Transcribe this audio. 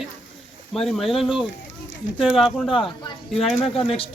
మరి మహిళలు ఇంతే కాకుండా ఇది అయినాక నెక్స్ట్.